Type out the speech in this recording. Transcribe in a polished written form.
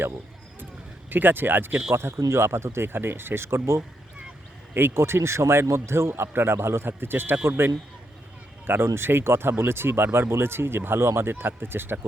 যাব। ঠিক আছে, আজকের কথাকুঞ্জ আপাতত এখানে শেষ করব। এই কঠিন সময়ের মধ্যেও আপনারা ভালো থাকতে চেষ্টা করবেন, কারণ সেই কথা বলেছি, বারবার বলেছি যে ভালো আমাদের থাকতে চেষ্টা।